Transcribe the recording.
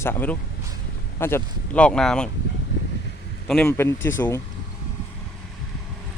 สระไม่รู้ น่าจะลอกนามั้ง ตรงนี้มันเป็นที่สูง